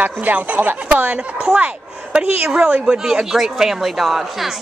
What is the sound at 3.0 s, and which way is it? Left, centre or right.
Speech, centre.